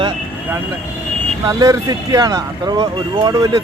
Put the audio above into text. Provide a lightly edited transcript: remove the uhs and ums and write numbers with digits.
രണ്ട് നല്ലൊരു സിറ്റിയാണ്. അത്ര ഒരുപാട് വലിയ.